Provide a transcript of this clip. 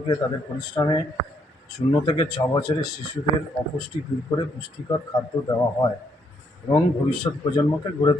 তাদের পরিশ্রমে 0 থেকে 6 বছরের শিশুদের অপুষ্টি দূর করে পুষ্টিকর খাদ্য দেওয়া হয় এবং ভবিষ্যৎ প্রজন্মকে গড়ে।